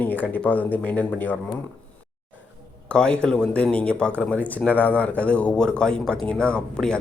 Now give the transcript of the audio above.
நீங்கள் கண்டிப்பாக அதை வந்து மெயின்டைன் பண்ணி வரணும். காய்கள் வந்து நீங்கள் பார்க்குற மாதிரி சின்னதாக தான் இருக்காது. ஒவ்வொரு காயும் பார்த்திங்கன்னா அப்படி.